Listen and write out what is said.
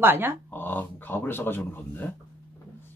거 아니야? 아, 그럼 가불해서 가져오는 건데.